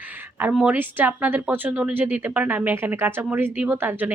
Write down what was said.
আর মরিচটা আপনাদের পছন্দ অনুযায়ী দিতে পারেন। আমি এখানে কাঁচা মরিচ দিব, তার জন্য।